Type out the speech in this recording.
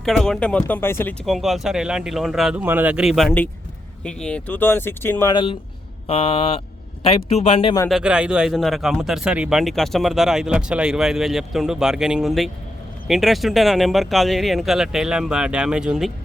ఇక్కడ కొంటే మొత్తం పైసలు ఇచ్చి కొనుక్కోవాలి సార్, ఎలాంటి లోన్ రాదు. మన దగ్గర ఈ బండి 2016 మోడల్ టైప్ 2 బండే మన దగ్గర 5, 5.5కు అమ్ముతారు సార్. ఈ బండి కస్టమర్ ధర 5,25,000 చెప్తుండు, బార్గెనింగ్ ఉంది. ఇంట్రెస్ట్ ఉంటే నా నెంబర్ కాల్ చేయరి. వెనకాల tile lamp damage ఉంది.